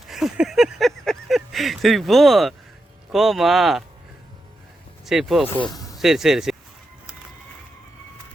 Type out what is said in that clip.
சரி போ, கோமா. சரி போ போ. சரி சரி சரி.